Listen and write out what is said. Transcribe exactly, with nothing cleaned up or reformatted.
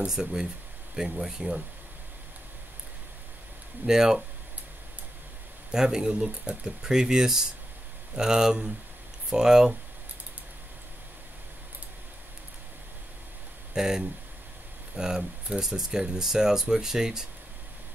That we've been working on. Now, having a look at the previous um, file, and um, first let's go to the sales worksheet.